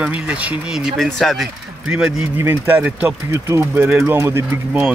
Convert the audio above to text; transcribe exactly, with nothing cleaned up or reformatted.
Famiglia Cinini, pensate, prima di diventare top youtuber e l'uomo dei big money.